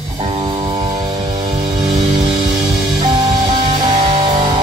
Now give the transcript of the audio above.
(no speech)